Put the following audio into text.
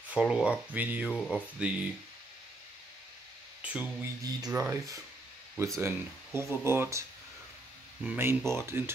Follow-up video of the 2WD drive with an hoverboard mainboard.